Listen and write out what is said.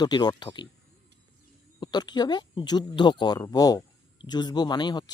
শব্দটির অর্থ কী? উত্তর কী হবে? যুদ্ধ করব। যুঝব মানেই হচ্ছে।